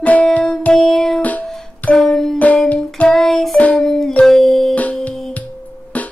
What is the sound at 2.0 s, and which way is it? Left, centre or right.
Music, centre.